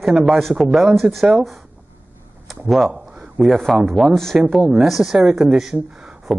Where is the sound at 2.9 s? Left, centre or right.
Centre.